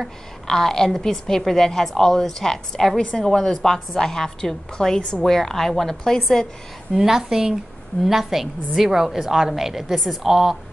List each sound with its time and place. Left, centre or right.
0.5 s a woman's voice: centre
3.0 s a woman's voice: left
3.3 s a woman's voice: centre
6.9 s a woman's voice: centre